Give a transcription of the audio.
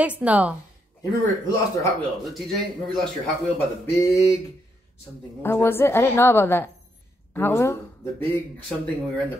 No. You remember who lost their Hot Wheel? Was it TJ? Remember you lost your Hot Wheel by the big something? What was it? I didn't know about that. Hot Wheel? The big something we were in the